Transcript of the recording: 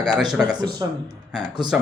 250 টাকা ছিল। হ্যাঁ, খুচরা।